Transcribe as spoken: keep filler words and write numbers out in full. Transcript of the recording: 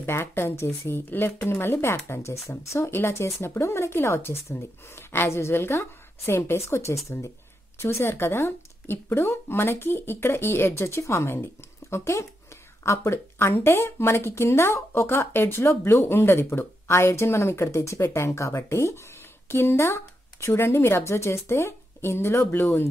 Back turn చేసి లెఫ్ట్ని మళ్ళీ back turn చేస్తాం. సో ఇలా చేసినప్పుడు మనకి ఇలా వచ్చేస్తుంది, యాజ్ యూజువల్గా సేమ్ ప్లేస్కి వచ్చేస్తుంది. చూసారు కదా, ఇప్పుడు మనకి ఇక్కడ ఈ ఎడ్జ్ వచ్చి ఫామ్ అయింది. ఓకే, అప్పుడు అంటే మనకి కింద ఒక ఎడ్జ్లో బ్లూ ఉండదు. ఇప్పుడు ఆ ఎడ్జ్ని మనం ఇక్కడ తెచ్చి పెట్టాం కాబట్టి కింద చూడండి, మీరు అబ్జర్వ్ చేస్తే ఇందులో బ్లూ ఉంది.